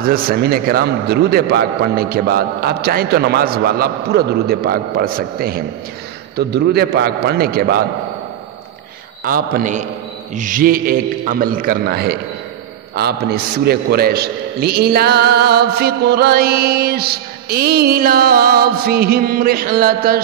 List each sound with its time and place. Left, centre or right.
0.0 s a man's voice: right
9.2 s a man's voice: right